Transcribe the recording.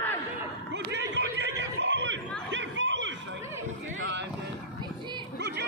Go Jay, go Jay, get forward! Get forward! Go Jay!